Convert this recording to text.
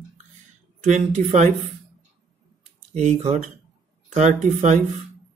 25 এই ঘর, 35।